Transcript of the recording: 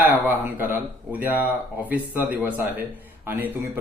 काय आवाहन कराल? उद्या ऑफिसचा दिवस आहे आणि तुम्ही.